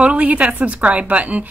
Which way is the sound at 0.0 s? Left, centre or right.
Right.